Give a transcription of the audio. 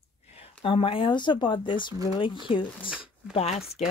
I also bought this really cute basket.